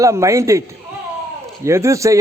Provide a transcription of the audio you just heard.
Mind it. எது செய்ய.